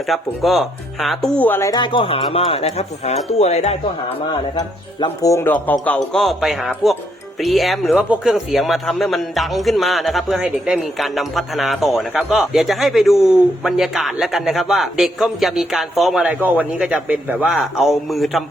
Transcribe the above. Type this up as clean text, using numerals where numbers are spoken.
นะครับผมก็หาตู้อะไรได้ก็หามานะครับหาตู้อะไรได้ก็หามานะครับลำโพงดอกเก่าๆก็ไปหาพวก preamp หรือว่าพวกเครื่องเสียงมาทำให้มันดังขึ้นมานะครับ เพื่อให้เด็กได้มีการนำพัฒนาต่อนะครับ ก็เดี๋ยวจะให้ไปดูบรรยากาศแล้วกันนะครับ ว่าเด็กเขาจะมีการซ้อมอะไรก็วันนี้ก็จะเป็นแบบว่าเอามือทำ